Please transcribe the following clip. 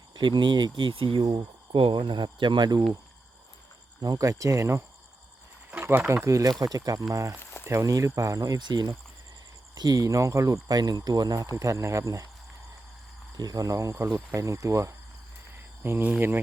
คลิปนี้เอกกี้ซียูก็นะครับจะมาดู น้องไก่แจ้เนาะ ว่ากลางคืนแล้วเขาจะกลับมาแถวนี้หรือเปล่าเนาะ FC เนาะ ที่น้องเขาหลุดไปหนึ่งตัวนะทุกท่านนะครับนะ ที่เขาน้องเขาหลุดไปหนึ่งตัว ในนี้เห็นไหม